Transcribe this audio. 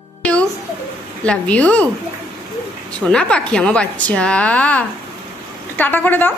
You love you সোনা পাখি আমার বাচ্চা, টাটা করে দাও।